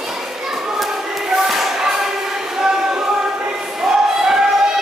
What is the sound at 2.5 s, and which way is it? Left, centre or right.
Choir, centre.